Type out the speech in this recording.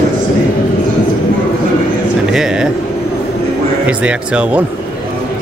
And here is the Ecto 1.